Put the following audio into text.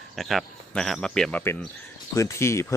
นะครับนะฮะมาเปลี่ยนมาเป็นพื้นที่เพิ่ม